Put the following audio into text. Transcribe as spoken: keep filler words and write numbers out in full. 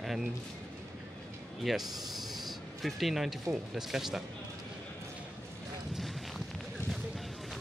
And yes, fifteen ninety-four. Let's catch that.